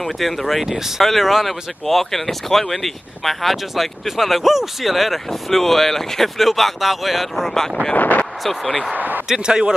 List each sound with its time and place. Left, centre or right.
0.0 s speech: centre
7.4 s speech: centre
7.9 s speech: left
8.5 s speech: centre
8.9 s speech: right
9.3 s speech: centre